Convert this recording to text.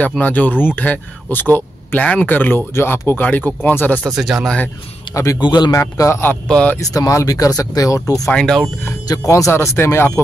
अपना जो रूट है उसको प्लान कर लो, जो आपको गाड़ी को कौन सा रास्ता से जाना है। अभी गूगल मैप का आप इस्तेमाल भी कर सकते हो to find out जो कौन सा रास्ते में आपको।